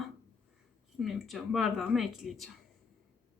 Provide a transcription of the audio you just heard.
Sunum yapacağım bardağıma ekleyeceğim.